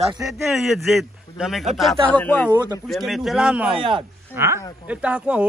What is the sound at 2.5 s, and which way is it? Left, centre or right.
Speech, centre.